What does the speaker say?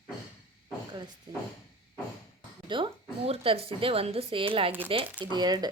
ಕಳಿಸ್ತೀನಿ. ಇದು ಮೂರು ತರಿಸಿದೆ, ಒಂದು ಸೇಲ್ ಆಗಿದೆ. ಇದು ಎರಡು.